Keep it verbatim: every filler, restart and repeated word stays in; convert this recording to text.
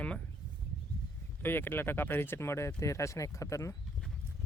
એમાં જોઈએ કેટલા ટકા આપણે રિઝલ્ટ મળે તે રાસાયણિક ખાતરનું.